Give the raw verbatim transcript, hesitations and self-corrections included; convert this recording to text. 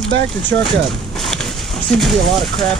Back the truck up. There seems to be a lot of crap.